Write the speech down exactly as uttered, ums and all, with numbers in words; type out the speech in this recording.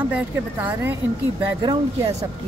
बैठ के बता रहे हैं इनकी बैकग्राउंड क्या है सबकी।